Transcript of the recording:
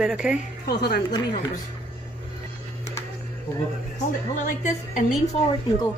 Okay? Hold on, let me help her. Hold it like this and lean forward and go.